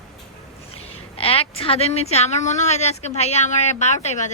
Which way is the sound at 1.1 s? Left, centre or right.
Centre.